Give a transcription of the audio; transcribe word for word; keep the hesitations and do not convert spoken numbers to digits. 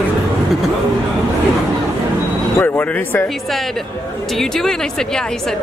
Wait, what did he say? He said, do you do it? And I said, yeah. He said,